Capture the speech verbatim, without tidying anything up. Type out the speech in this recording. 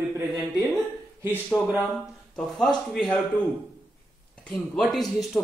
Represent in histogram. So first we have to think what is histogram.